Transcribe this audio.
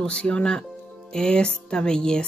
Soluciona esta belleza.